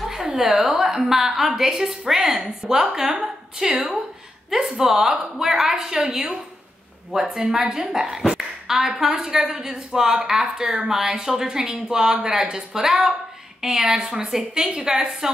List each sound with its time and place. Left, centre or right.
0.0 s a sound: centre
1.0 s a woman's voice: centre
7.4 s a woman's voice: right
7.7 s a woman's voice: centre